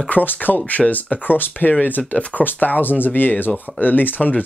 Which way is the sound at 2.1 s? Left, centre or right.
Left.